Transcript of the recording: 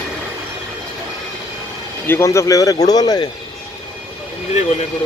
ये कौन सा फ्लेवर है? गुड़ वाला है?